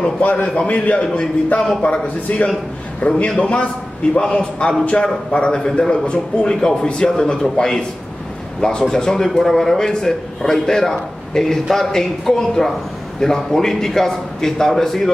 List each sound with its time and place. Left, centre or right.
0.2 s a man's voice: left; by 7.5 s centre
8.5 s a man's voice: left